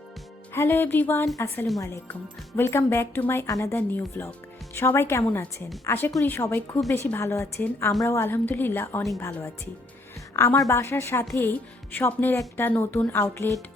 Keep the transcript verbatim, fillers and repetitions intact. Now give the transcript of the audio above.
Hello everyone, আসসালামু আলাইকুম। Welcome back to my another new vlog. সবাই কেমন আছেন? আশা করি সবাই খুব বেশি ভালো আছেন। আমরাও আলহামদুলিল্লাহ অনেক ভালো আছি। আমার বাসার সাথেই স্বপ্নের একটা নতুন আউটলেট।